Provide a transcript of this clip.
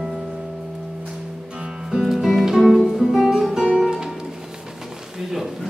以上。